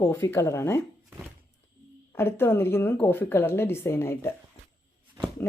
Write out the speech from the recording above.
Coffee കളറാണ്. അടുത്ത് വന്നിരിക്കുന്നതും coffee കളറിലെ ഡിസൈനായിട്ട്.